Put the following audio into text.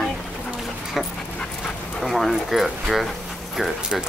Good morning. Good, good, good, good.